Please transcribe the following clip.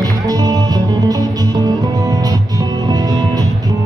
(no speech)